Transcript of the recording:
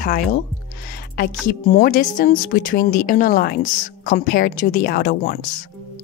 Tile, I keep more distance between the inner lines compared to the outer ones.